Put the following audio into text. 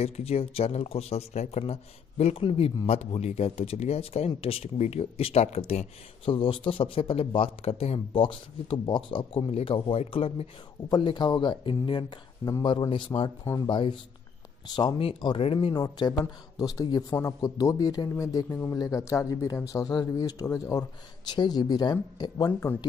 कीजिए और चैनल को सब्सक्राइब करना बिल्कुल भी मत भूलिएगा। तो चलिए आज का interesting video start करते हैं। सो दोस्तों, सबसे पहले बात करते हैं बॉक्स की। तो बॉक्स आपको मिलेगा व्हाइट कलर में, ऊपर लिखा होगा Indian number 1 smartphone by Xiaomi और Redmi Note 7। दोस्तों ये फ़ोन आपको दो वेरिएंट में देखने को मिलेगा, 4 GB RAM 64 GB storage और 6 GB RAM 120।